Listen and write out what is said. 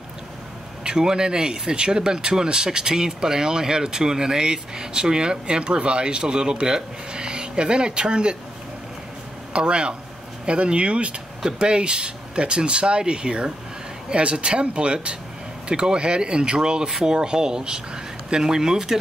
2 1/8. It should have been 2 1/16, but I only had a 2 1/8, so we improvised a little bit. And then I turned it around and then used the base that's inside of here as a template to go ahead and drill the 4 holes. Then we moved it.